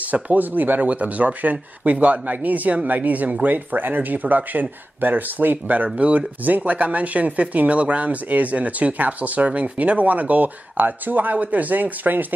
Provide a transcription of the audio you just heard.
Supposedly better with absorption. We've got magnesium. Magnesium great for energy production, better sleep, better mood. Zinc, like I mentioned, 15 milligrams is in a 2 capsule serving. You never want to go too high with your zinc. Strange things